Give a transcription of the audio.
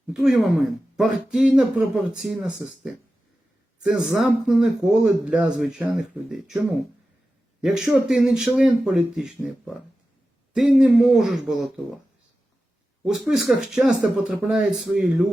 Другий момент – партійна пропорційна система. Це замкнене коло для звичайних людей. Чому? Якщо ти не член політичної партії, ти не можеш балотуватися. У списках часто потрапляють свої люди.